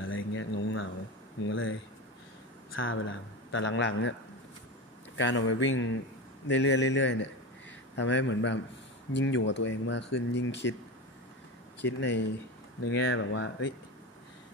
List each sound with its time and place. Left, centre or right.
0.0 s a sound: left
1.5 s speech: left
5.1 s speech: left
11.8 s speech: left